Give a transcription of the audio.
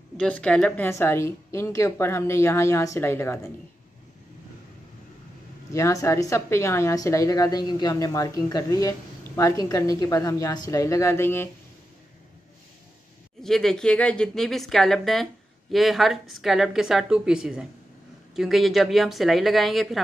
जो स्कैलप्ड हैं सारी, इनके ऊपर हमने यहाँ यहाँ सिलाई लगा देनी है। यहाँ सारी सब पे यहाँ यहाँ सिलाई लगा देंगे क्योंकि हमने मार्किंग कर ली है। मार्किंग करने के बाद हम यहाँ सिलाई लगा देंगे। ये देखिएगा जितनी भी स्कैलप्ड हैं ये हर स्कैलप्ड के साथ 2 पीसेस हैं, क्योंकि ये जब ये हम सिलाई लगाएंगे फिर।